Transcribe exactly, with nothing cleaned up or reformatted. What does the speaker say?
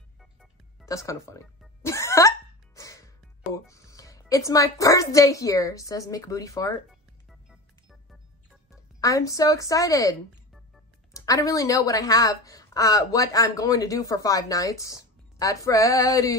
That's kind of funny. It's my first day here, says McBooty Fart. I'm so excited. I don't really know what I have, uh, what I'm going to do for Five Nights at Freddy's.